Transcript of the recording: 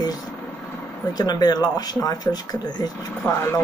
There's going to be a lot of snipers because it is quite a